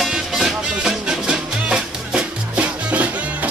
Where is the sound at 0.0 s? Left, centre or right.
Centre.